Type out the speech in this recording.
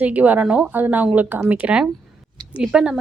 வரணும். அதை நான் உங்களுக்கு காமிக்கிறேன். இப்போ நம்ம.